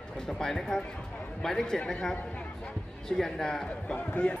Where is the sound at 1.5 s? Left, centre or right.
Centre.